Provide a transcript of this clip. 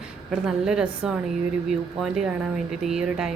ഇവിടെ നല്ല രസമാണ് ഈ ഒരു വ്യൂ പോയിന്റ് കാണാൻ വേണ്ടിയിട്ട് ഈ ഒരു ടൈം.